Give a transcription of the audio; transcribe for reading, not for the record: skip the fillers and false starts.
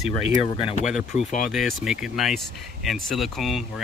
See right here, we're gonna weatherproof all this, make it nice and silicone. We're